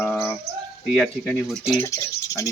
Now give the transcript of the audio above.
ती या ठिकाणी होती आणि.